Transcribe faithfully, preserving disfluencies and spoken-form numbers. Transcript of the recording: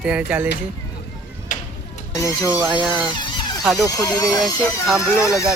ત્યાં ચાલે છે. અને જો અહીંયા ખાડો ખોદી રહ્યા છે, થાંભલો લગાડ.